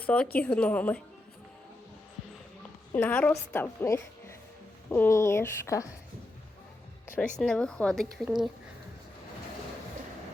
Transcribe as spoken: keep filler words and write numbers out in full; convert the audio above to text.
Високі гноми. На розставних ніжках. Щось не виходить мені.